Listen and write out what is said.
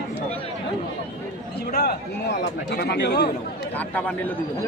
কোনো আলাপ নাই, কাটা বান্ডিলও দিবে না, কাটা বান্ডিলও দিবে না।